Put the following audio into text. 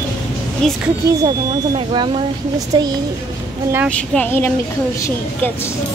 These cookies are the ones that my grandma used to eat, but now she can't eat them because she gets